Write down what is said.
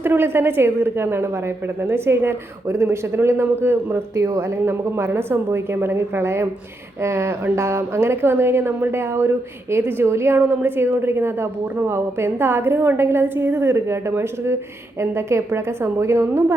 ത്തിനുള്ളിൽ തന്നെ ചെയ്തു തീർക്കുക എന്നാണ് പറയപ്പെടുന്നത്. എന്ന് വെച്ച് കഴിഞ്ഞാൽ ഒരു നിമിഷത്തിനുള്ളിൽ നമുക്ക് മൃത്യുവോ അല്ലെങ്കിൽ നമുക്ക് മരണം സംഭവിക്കാം, അല്ലെങ്കിൽ പ്രളയം ഉണ്ടാകാം. അങ്ങനെയൊക്കെ വന്നു കഴിഞ്ഞാൽ നമ്മളുടെ ആ ഒരു ഏത് ജോലിയാണോ നമ്മൾ ചെയ്തുകൊണ്ടിരിക്കുന്നത് അത് അപൂർണ്ണമാവും. അപ്പോൾ എന്താഗ്രഹം ഉണ്ടെങ്കിലും അത് ചെയ്തു തീർക്കുക കേട്ടോ. മനുഷ്യർക്ക് എന്തൊക്കെ എപ്പോഴൊക്കെ സംഭവിക്കുന്നത് ഒന്നും.